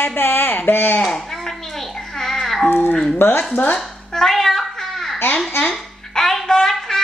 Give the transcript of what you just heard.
Bear. Bear. มันมีค่ะ Bird, bird. ไม่เอาค่ะ Ant, ant. ไอ้ bird ค่ะ.